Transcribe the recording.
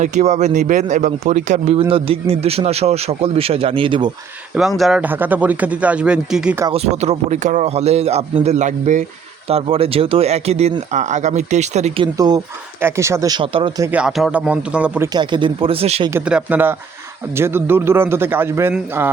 কীভাবে নেবেন এবং পরীক্ষার বিভিন্ন দিক নির্দেশনা সহ সকল বিষয় জানিয়ে দেব। এবং যারা ঢাকাতে পরীক্ষা দিতে আসবেন, কী কী কাগজপত্র পরীক্ষার হলে আপনাদের লাগবে। তারপরে যেহেতু একই দিন আগামী 23 তারিখ কিন্তু একই সাথে 17 থেকে 18টা মন্ত্রণালয় পরীক্ষা একই দিন পড়েছে, সেই ক্ষেত্রে আপনারা যেহেতু দূর দূরান্ত থেকে আসবেন,